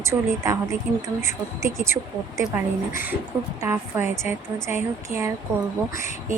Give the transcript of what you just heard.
চলি তাহলে কিন্তু আমি সত্যি কিছু করতে পারি না, খুব টাফ হয়ে যায়। তো যাই হোক, কি আর করবো।